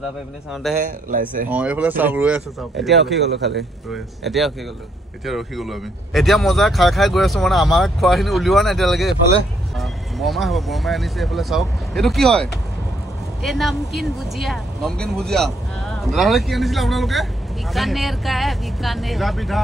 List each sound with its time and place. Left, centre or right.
0.7 s speech: centre
3.2 s speech: right
3.9 s speech: centre